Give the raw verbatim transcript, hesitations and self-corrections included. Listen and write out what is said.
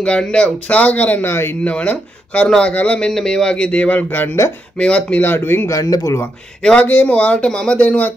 ගන්න උත්සාහ කරන අය ඉන්නවනම් කරුණාකරලා මෙන්න මේ වගේ දේවල් ගන්න, මේවත් මිල අඩුවෙන් ගන්න පුළුවන්. ඒ වගේම ඔයාලට මම දැනුවත්.